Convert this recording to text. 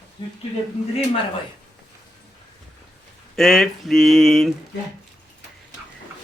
Düttü de bindireyim mi arabayı? Eflin. Gel.